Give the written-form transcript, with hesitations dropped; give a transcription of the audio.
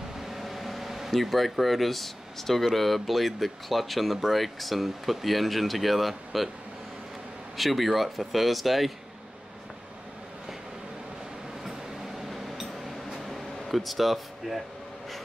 New brake rotors. Still got to bleed the clutch and the brakes and put the engine together, but she'll be right for Thursday. Good stuff. Yeah.